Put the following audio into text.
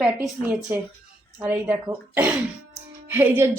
Patties নিয়েছে। আর এই দেখো, এই যে।